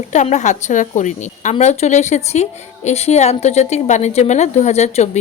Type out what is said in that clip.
আমরা হাতছাড়া করিনি। আমরাও চলে এসেছি এশিয়া আন্তর্জাতিক বাণিজ্য মেলা 2024।